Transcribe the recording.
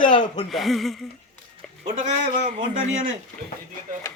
ফোনটা। ফোনটা নিয়ে নে।